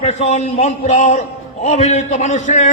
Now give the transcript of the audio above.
মনপুরার অবহেলিত মানুষের।